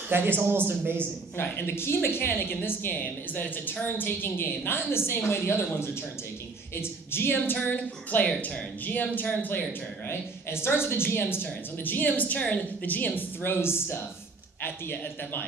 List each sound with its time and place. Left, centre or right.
0.1 s a man's voice: right
1.3 s speech: left
6.8 s speech: left